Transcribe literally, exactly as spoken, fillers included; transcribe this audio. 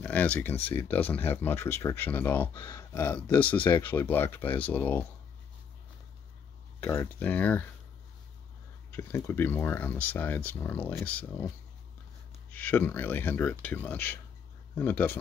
Now, as you can see, it doesn't have much restriction at all. Uh, this is actually blocked by his little guard there, which I think would be more on the sides normally, so shouldn't really hinder it too much. And it definitely